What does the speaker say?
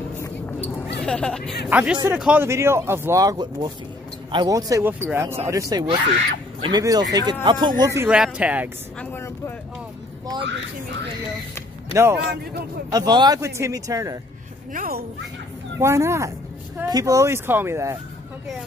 I'm just gonna call the video a vlog with Wolfie. I won't say Wolfie Raps, I'll just say Wolfie. And maybe they'll think it. I'll put Wolfie Rap tags. I'm gonna put vlog with Timmy's video. No. I'm just gonna put a vlog with Timmy Turner. No. Why not? People always call me that. Okay.